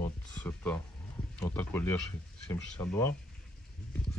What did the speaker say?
Вот это вот такой леший 7,62.